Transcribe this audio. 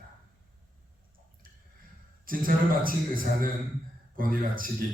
진찰을 마친 의사는 보니라치기.